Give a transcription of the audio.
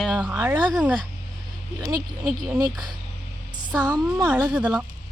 அழகுங்க, unique unique unique, செம்ம அழகு இதெல்லாம்.